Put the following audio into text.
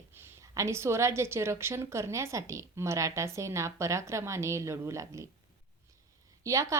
आणि स्वराज्याचे रक्षण करण्यासाठी मराठा सेना पराक्रमाने लढू लागली. या.